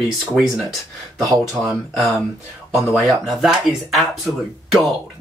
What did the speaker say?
Be squeezing it the whole time on the way up. Now that is absolute gold.